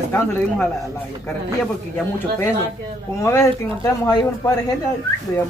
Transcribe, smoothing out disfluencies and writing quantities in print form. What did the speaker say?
Descanso le dimos a la carretilla porque ya mucho peso. Como a veces que encontramos ahí un par de gente, le